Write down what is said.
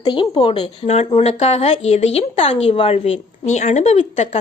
போடு. நான் உனக்காக எதையும் தாங்கி வாழ்வேன். நீ அனுபவித்த